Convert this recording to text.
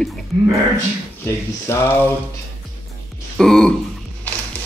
Magic. Take this out. Ooh.